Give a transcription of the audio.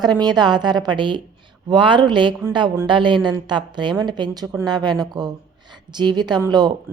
ఒకరి మీద ఆధారపడి వారు లేకుండా ఉండలేనంత ప్రేమను పెంచుకున్నావనుకో, జీవితంలో.